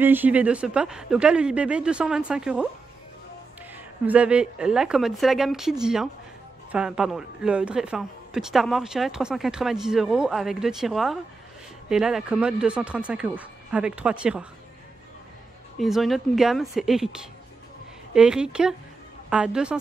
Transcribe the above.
J'y vais de ce pas. Donc là, le lit bébé, 225 €. Vous avez la commode, c'est la gamme Kiddy, hein. Enfin, pardon, petite armoire, je dirais, 390 € avec deux tiroirs. Et là, la commode, 235 € avec trois tiroirs. Ils ont une autre gamme, c'est Eric. Eric à 200.